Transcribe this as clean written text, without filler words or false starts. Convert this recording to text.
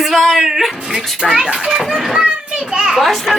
Var. Güç bende. Başladım.